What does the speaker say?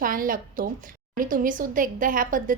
छान लागतो. आणि तुम्हीसुद्धा एकदा ह्या पद्धतीने.